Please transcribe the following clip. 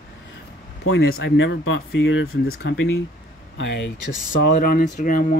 Point is, I've never bought figures from this company. I just saw it on Instagram.